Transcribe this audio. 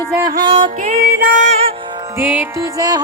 हा केला दे तुझ.